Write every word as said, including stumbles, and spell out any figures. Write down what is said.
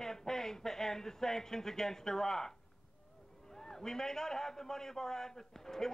Campaign to end the sanctions against Iraq. We may not have the money of our adversaries.